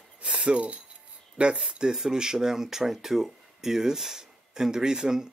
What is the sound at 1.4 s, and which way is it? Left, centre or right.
Speech, right.